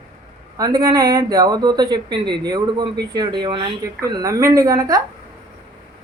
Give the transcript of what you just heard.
అందుకనే దేవదూత చెప్పింది, దేవుడు పంపించాడు ఏమనని చెప్పి నమ్మింది కనుక.